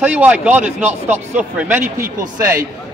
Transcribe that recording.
Tell you why God has not stopped suffering. Many people say